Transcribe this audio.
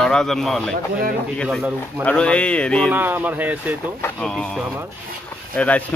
ল'ৰা জন্ম হ'লে। ঠিক আছে। আৰু এই হেৰি পুৰণা আমাৰ সেই আছে, এইটো ঐতিহ্য আমাৰ। এই ৰাইজ।